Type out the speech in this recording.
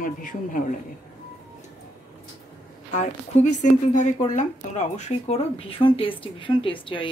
আমার ভীষণ ভালো লাগে। আর খুবই সিম্পলভাবে করলাম, তোমরা অবশ্যই করো, ভীষণ টেস্টি, ভীষণ টেস্টি হয়।